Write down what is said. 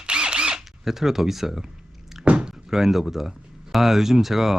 배터리가 더 비싸요, 그라인더보다. 아, 요즘 제가